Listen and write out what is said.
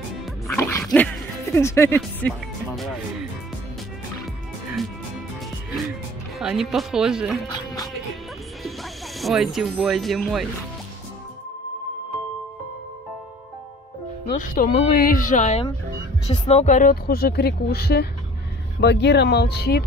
Джессик. Они похожи. Ой, ты боже мой. Ну что, мы выезжаем. Чеснок орет хуже крикуши. Багира молчит.